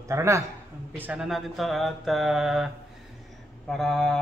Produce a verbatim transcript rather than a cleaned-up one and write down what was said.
Tara na, umpisa na natin to at uh, para.